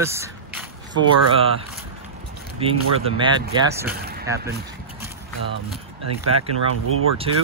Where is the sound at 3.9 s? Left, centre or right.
Right.